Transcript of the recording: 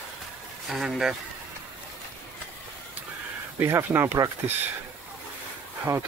And we have now practice how to